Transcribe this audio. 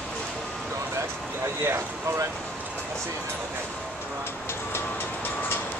Going back? Yeah. All right. I'll see you then. Okay. All right.